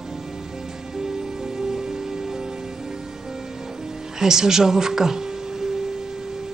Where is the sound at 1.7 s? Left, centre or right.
Centre.